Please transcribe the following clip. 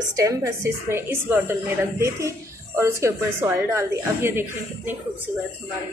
Stem बस इसमें इस बॉटल में रख दी थी और उसके ऊपर सॉइल डाल दी। अब ये देखें कितनी खूबसूरत हमारी।